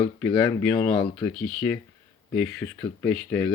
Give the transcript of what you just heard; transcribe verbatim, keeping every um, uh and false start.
dört biren bin on altı kişi beş yüz kırk beş T L.